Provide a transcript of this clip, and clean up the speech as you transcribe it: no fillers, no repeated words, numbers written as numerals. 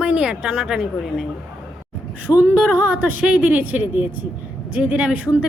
নিয়ে আর টানাটানি করি নাই। সুন্দর হওয়া তো সেই দিনই ছেড়ে দিয়েছি যেদিন আমি শুনতে।